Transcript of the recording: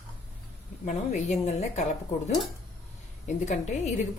మనం వెయ్యంగానే కలపకూడదు, ఎందుకంటే ఇరిగి.